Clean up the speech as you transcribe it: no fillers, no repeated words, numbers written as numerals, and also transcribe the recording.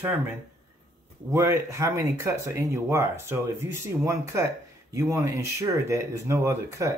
Determine how many cuts are in your wire. So if you see one cut, you want to ensure that there's no other cut.